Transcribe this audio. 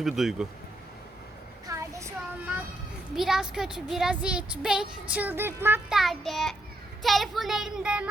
Bir duygu? Kardeş olmak biraz kötü, biraz hiç. Beni çıldırtmak derdi. Telefon elimde.